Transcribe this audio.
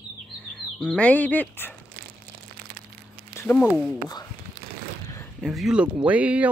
Made it to the move. If you look way